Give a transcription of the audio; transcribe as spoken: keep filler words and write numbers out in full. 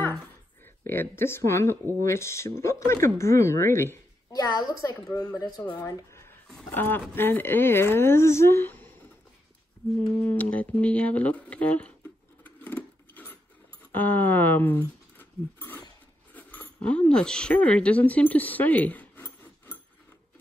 We had this one, which looked like a broom, really. Yeah, it looks like a broom, but it's a wand. Uh, and it is... Mm, let me have a look. Um, I'm not sure. It doesn't seem to say.